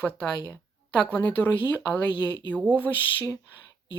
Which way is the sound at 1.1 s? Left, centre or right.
Left.